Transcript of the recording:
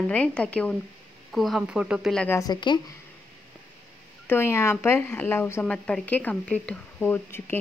रहे हैं ताकि उनको हम फ़ोटो पे लगा सकें। तो यहाँ पर अल्लाह समद पढ़ के कंप्लीट हो चुके।